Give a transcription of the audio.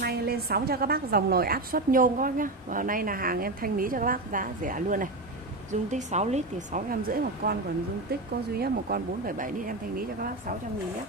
Nay lên sóng cho các bác dòng nồi áp suất nhôm các bác nhá. Và nay là hàng em thanh lý cho các bác giá rẻ luôn này. Dung tích 6 lít thì 650 một con, còn dung tích có duy nhất một con 4,7 lít em thanh lý cho các bác 600.000 nhé.